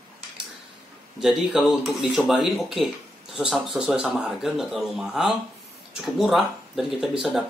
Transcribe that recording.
Jadi kalau untuk dicobain oke, sesuai sama harga, nggak terlalu mahal, cukup murah, dan kita bisa dapat.